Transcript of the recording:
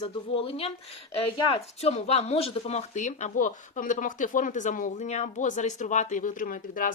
Задоволення. Я в цьому вам можу допомогти, або вам допомогти оформити замовлення, або зареєструвати, і ви отримаєте відразу.